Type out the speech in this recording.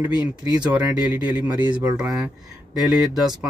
भी इंक्रीज़ हो रहे हैं, डेली डेली मरीज़ बढ़ रहे हैं, डेली 10।